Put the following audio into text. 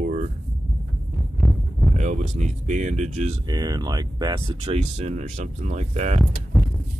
Elvis needs bandages and like bacitracin or something like that.